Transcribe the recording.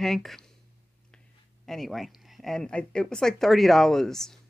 Hank. Anyway, and it was like $30.